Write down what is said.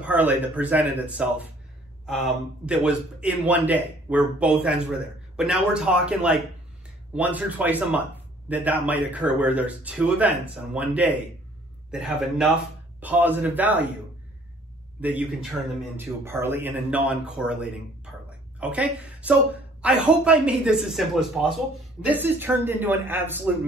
Parlay that presented itself that was in one day where both ends were there. But now we're talking like once or twice a month that that might occur, where there's two events on one day that have enough positive value that you can turn them into a parlay in a non-correlating parlay. Okay, so I hope I made this as simple as possible. This has turned into an absolute